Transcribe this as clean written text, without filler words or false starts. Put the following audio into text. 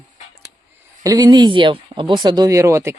Львіний зєв або садові ротики.